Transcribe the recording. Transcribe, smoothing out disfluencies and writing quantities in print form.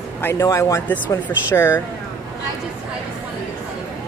I know I want this one for sure.